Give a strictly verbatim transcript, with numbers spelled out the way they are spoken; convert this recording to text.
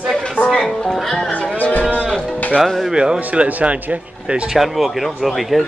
Second skin. Right, there we are. Still at the sound check. There's Chan walking up, lovely kid.